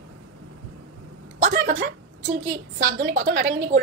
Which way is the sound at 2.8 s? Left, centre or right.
Right.